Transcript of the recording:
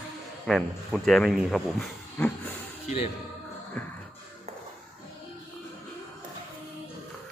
แม่นกุญแจไม่มีครับผม ขี้เล่น